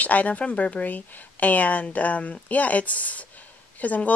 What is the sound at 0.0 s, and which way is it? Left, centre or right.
Speech, left.